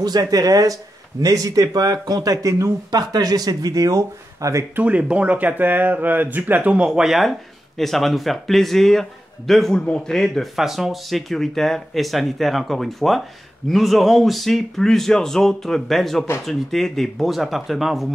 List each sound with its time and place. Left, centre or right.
0.0 s speech: right
1.2 s speech: right
4.7 s speech: right
6.9 s a man's voice: centre
10.3 s speech: centre